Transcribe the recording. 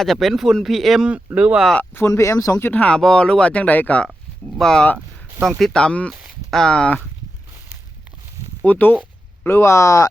อาจจะเป็นฝุ่น PM หรือว่าฝุ่น PM 2.5 บ่ หรือว่าจั่งใดก็บ่ต้องติดตามอุตุ หรือว่า